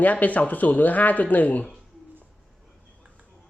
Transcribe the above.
เนี้ยเป็น 2.0 หรือ 5.1